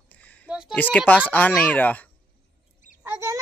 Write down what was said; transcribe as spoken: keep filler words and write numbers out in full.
इसके पास आ नहीं रहा।